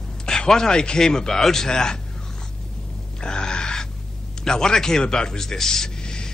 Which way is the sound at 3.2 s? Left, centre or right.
Left.